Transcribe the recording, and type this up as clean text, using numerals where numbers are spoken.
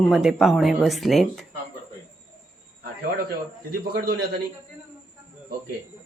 मध्ये पाहुणे बसलेत. हा, ठेवा डोक्यावर. तिथे पकड दोन्ही हातानी. ओके.